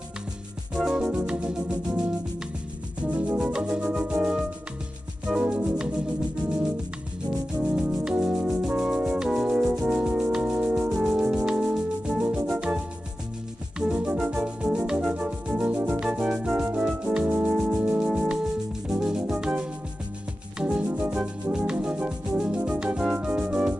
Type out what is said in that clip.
(no speech)